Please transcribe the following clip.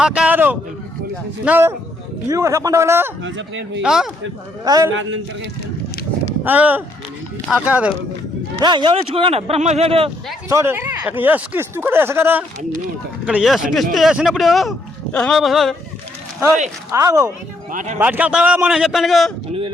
కాదు. ఇవి కూడా చెప్పండి వాళ్ళ. కాదు, ఎవరు ఇచ్చుకోకండి. బ్రహ్మదేవుడు చూడు, ఇక్కడ యేసుక్రీస్తు కూడా వేస కదా. ఇక్కడ యేసుక్రీస్తు వేసినప్పుడు ఆగు, బయటకు వెళ్తావా? మనం చెప్పాను.